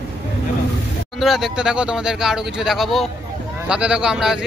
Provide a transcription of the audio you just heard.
বন্ধুরা দেখতে থাকো, তোমাদেরকে আরো কিছু দেখাবো, সাথে থাকো। আমরা আছি।